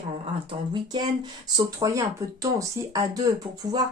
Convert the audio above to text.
Un temps de week-end, s'octroyer un peu de temps aussi à deux pour pouvoir